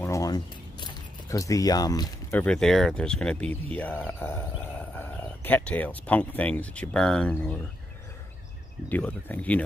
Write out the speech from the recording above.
On because the over there, there's going to be the cattails, punk things that you burn or do other things. You know.